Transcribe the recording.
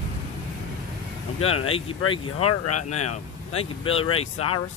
I've got an achy breaky heart right now. Thank you, Billy Ray Cyrus.